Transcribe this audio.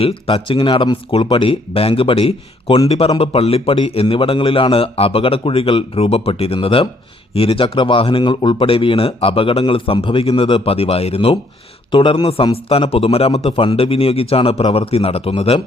Thachinganadam school പടി, bank പടി, കൊണ്ടിപ്പറമ്പ് പള്ളിപ്പടി എന്നിവിടങ്ങളിലാണ് അപകടക്കുഴികൾ രൂപപ്പെട്ടിരുന്നത്. ഇരുചക്ര വാഹനങ്ങൾ ഉൾപ്പെടെ വീണ് അപകടങ്ങൾ സംഭവിക്കുന്നത് പതിവായിരുന്നു. തുടർന്ന് സംസ്ഥാന പൊതുമരാമത്ത് ഫണ്ട് വിനിയോഗിച്ചാണ് പ്രവൃത്തി നടത്തുന്നത്.